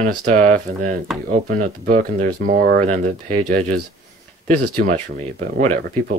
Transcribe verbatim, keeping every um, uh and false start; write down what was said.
Of stuff, and then you open up the book and there's more, and then the page edges. This is too much for me, but whatever. People